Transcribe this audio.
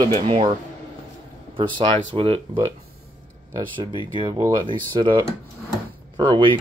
Bit more precise with it, but that should be good. We'll let these sit up for a week.